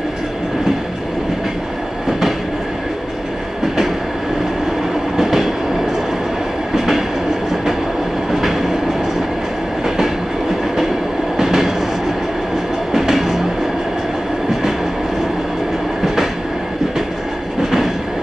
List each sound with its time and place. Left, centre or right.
5.1 s train: centre
8.3 s train: centre
11.3 s train: centre
12.9 s train: centre
17.6 s train: centre